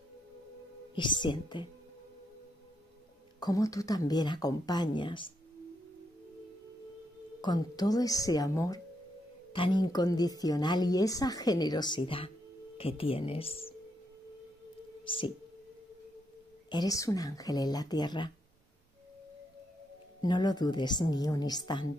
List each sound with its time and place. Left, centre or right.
0.9 s a woman's voice: centre
3.3 s a woman's voice: centre
7.4 s a woman's voice: centre
15.0 s a woman's voice: centre
16.7 s a woman's voice: centre
20.2 s a woman's voice: centre